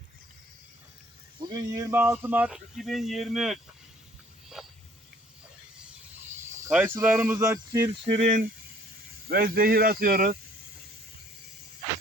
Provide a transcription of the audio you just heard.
Bugün 26 Mart 2023. Kayısılarımıza çil, şirin ve zehir atıyoruz.